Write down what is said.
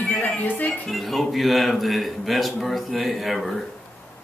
Hear that music? Says, hope you have the best birthday ever.